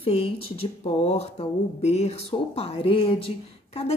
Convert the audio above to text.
Enfeite de porta ou berço ou parede, cada